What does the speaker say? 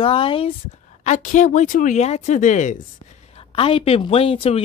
Guys, I can't wait to react to this. I've been waiting to react.